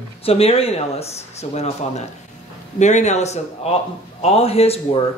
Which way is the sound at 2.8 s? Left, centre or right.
Left.